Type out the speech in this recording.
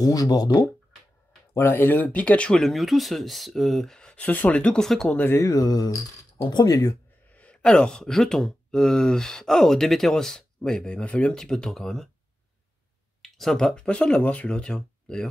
Rouge bordeaux. Voilà, et le Pikachu et le Mewtwo, ce sont les deux coffrets qu'on avait eu en premier lieu. Alors, jetons. Oh, Démétéros. Oui, bah, il m'a fallu un petit peu de temps quand même. Sympa. Je suis pas sûr de l'avoir celui-là, tiens, d'ailleurs.